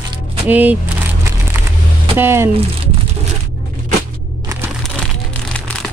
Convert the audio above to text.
8, 10.